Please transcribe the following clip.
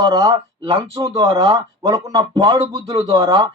ద్వారా, లంచం ద్వారా, వాళ్ళకున్న పాడు బుద్ధుల ద్వారా.